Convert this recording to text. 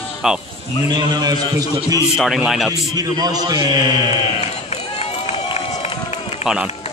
Oh. You know him as Pistol Pete. Starting lineups. Peter Marston. Hold on.